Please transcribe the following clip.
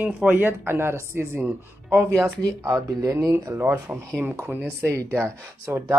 For yet another season. Obviously, I'll be learning a lot from him, Khune said. So.